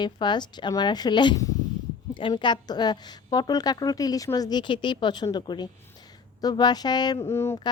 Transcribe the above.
Breakfast আমার আসলে আমি পটল কাঁকরোলটা ইলিশ মাছ দিয়ে খেতেই পছন্দ করি। তো বাসায়।